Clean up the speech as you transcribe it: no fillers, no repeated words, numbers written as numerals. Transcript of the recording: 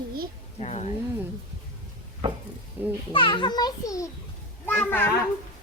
ใช่ แต่ทำไมสีดำอะมัน